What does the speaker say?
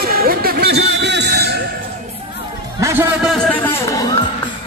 Untuk National Press. National Press time out.